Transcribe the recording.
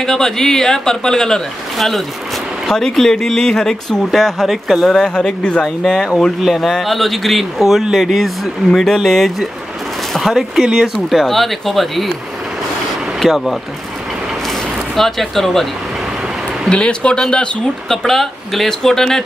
भाजी ये purple colour है, आ लो जी। हर एक लेडी लिए हर एक सूट है, हर एक कलर है, हर एक डिज़ाइन है। ओल्ड लेना है, आ लो जी green, old ladies, middle age, हर एक के लिए सूट है आज। आ देखो भाजी, क्या बात है। आ चेक करो भाजी, ग्लेस कॉटन दा सूट, कपड़ा ग्लेस कॉटन है।